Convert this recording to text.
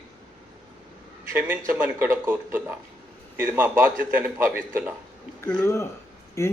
క్షమించమని కూడా కోరుతున్నా. ఇది మా బాధ్యత అని భావిస్తున్నా. ఇక్కడ.